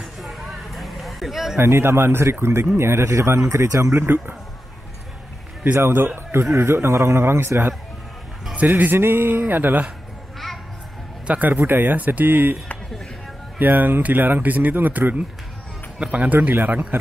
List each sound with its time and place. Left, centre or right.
0.0 s a sound: centre
1.6 s a man's voice: right
3.4 s speech: right
3.9 s speech: right
5.6 s a man's voice: right
8.5 s speech: right
8.9 s speech: right
11.2 s a man's voice: right
11.5 s speech: right
13.6 s speech: right
16.0 s speech: right
16.3 s speech: right